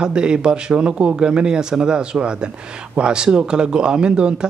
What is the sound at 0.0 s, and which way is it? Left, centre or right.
Speech, centre.